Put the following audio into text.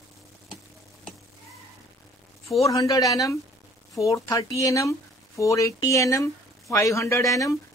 400 nm, 430 nm, 480 nm, 500 nm।